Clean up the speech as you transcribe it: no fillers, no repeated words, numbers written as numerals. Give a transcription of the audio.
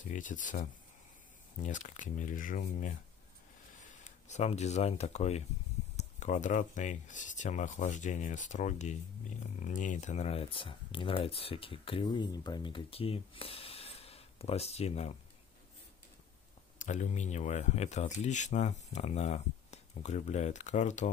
Светится несколькими режимами. Сам дизайн такой квадратный, система охлаждения строгий. Мне это нравится. Не нравятся всякие кривые, не пойми какие. Пластина алюминиевая, это отлично. Она укрепляет карту.